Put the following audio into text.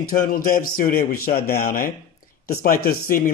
Internal dev studio was shut down, eh? Despite the seemingly